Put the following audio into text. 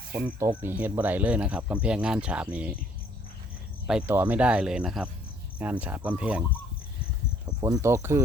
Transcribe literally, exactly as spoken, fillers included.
ฝนตกนี่เฮ็ดบ่ได้เลยนะครับกำแพงงานฉาบนี่ ไปต่อไม่ได้เลยนะครับ งานฉาบกำแพง ถ้าฝนตกคือ